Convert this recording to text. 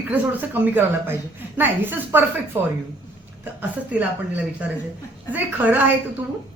इकडे थोडंसं कमी करायला पाहिजे. नाही, this is perfect for you. तर असंच तिला आपण तिला विचारायचं, जे खरं आहे तर तू.